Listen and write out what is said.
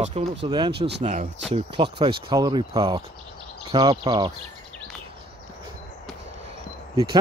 Just coming up to the entrance now to Clockface Colliery Park, car park. You can